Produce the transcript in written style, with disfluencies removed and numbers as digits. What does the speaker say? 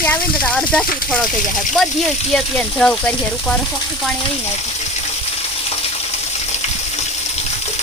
આવીને તો અડધાથી થોડો થઈ જાય, બધી પીએ પીએ ધ્રવ કરીએ. રૂપારું ચોખ્ખું પાણી હોય ને.